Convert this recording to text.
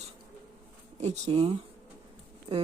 2.